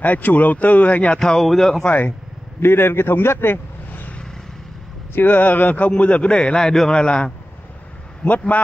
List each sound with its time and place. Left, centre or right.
0.0 s speech: left
1.2 s speech: centre
1.9 s speech: left
2.6 s a man's voice: left
5.1 s a man's voice: left; by 7.3 s centre
8.2 s speech: left